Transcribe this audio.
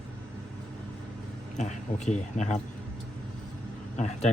อ่ะโอเคนะครับ อ่ะจาก